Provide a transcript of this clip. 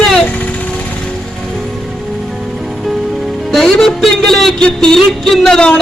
ദൈവത്തിങ്കിലേക്ക് തിരിക്കുന്നതാണ്.